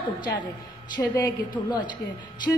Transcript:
སྡུག་ཅག་རེད། ཆོས་པའི་གི་དུག་ལོག་ཅིག་གྱོན། ཆོས།